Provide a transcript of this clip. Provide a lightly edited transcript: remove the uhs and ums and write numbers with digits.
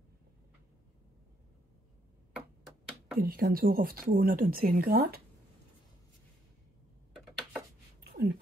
Gehe ich ganz hoch auf 210 Grad. Und